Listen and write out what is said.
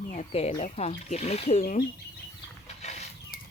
เนี่ยแก่แล้วค่ะ เก็บไม่ถึง